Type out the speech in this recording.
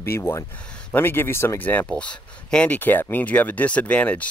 Be one. Let me give you some examples. Handicap means you have a disadvantage.